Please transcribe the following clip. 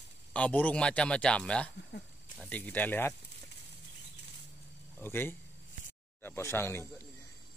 Burung macam-macam ya. Nanti kita lihat. Oke. Kita pasang nih.